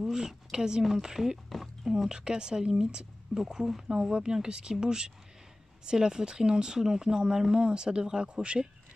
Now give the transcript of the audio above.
Bouge quasiment plus, ou en tout cas ça limite beaucoup. Là on voit bien que ce qui bouge, c'est la feutrine en dessous, donc normalement ça devrait accrocher.